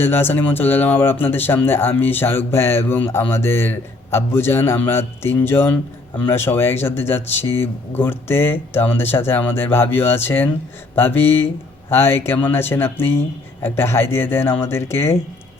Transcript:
হাসান ইমন চলে এলাম আবার আপনাদের সামনে। আমি, শাহরুখ ভাই এবং আমাদের আব্বুজান, আমরা তিনজন, আমরা সবাই একসাথে যাচ্ছি ঘুরতে। তো আমাদের সাথে আমাদের ভাবিও আছেন। ভাবি হাই, কেমন আছেন আপনি? একটা হাই দিয়ে দেন আমাদেরকে।